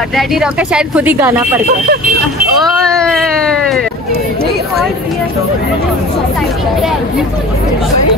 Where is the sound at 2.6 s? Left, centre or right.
Centre.